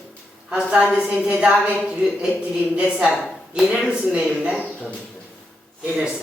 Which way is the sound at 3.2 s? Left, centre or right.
Centre.